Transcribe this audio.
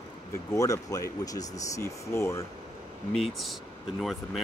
The Gorda plate, which is the sea floor, meets the North American.